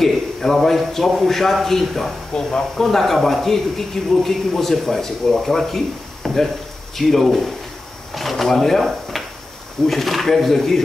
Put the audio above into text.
Ela vai só puxar a tinta. Quando acabar a tinta, o que você faz? Você coloca ela aqui, né? Tira o anel, puxa aqui, pega isso aqui,